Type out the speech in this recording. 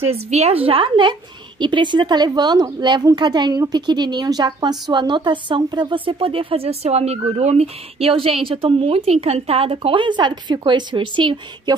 Vezes viajar, né? E precisa estar levando, leva um caderninho pequenininho já com a sua anotação para você poder fazer o seu amigurumi. E eu, gente, eu tô muito encantada com o resultado que ficou esse ursinho. E eu